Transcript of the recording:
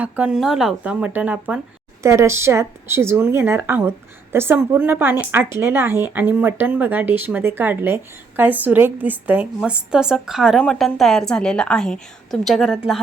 झाकण न लावता मटण आपण त्या रश्श्यात शिजवून घेणार आहोत. तर संपूर्ण पाणी आटलेलं आहे आणि मटण बघा डिशमध्ये काढलं आहे, काय सुरेख दिसतंय. मस्त असं खारं मटण तयार झालेलं आहे. तुमच्या घरात लहान